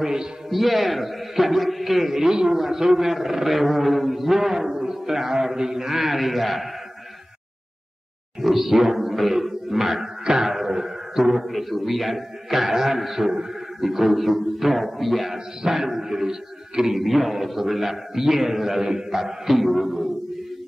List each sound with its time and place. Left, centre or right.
0.0 s a man's voice: right
0.5 s a man's voice: centre
2.2 s a man's voice: right; by 6.7 s centre
8.4 s a sound: centre
10.2 s music: centre
11.5 s a man's voice: centre
15.3 s a man's voice: centre
17.0 s a man's voice: centre
19.5 s a man's voice: centre